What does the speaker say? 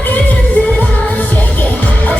흔들어. Shake it.